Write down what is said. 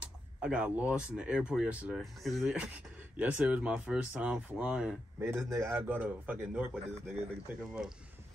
I got lost in the airport yesterday. Yesterday was my first time flying. Made this nigga, I go to fucking Newark with this nigga to pick him up.